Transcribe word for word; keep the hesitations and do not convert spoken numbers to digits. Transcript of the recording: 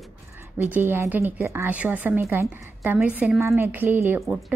Vijay ആന്റണിക്ക് ആശ്വാസമേകാൻ Tamil cinema മേഖലയിലെ ഒട്ടു.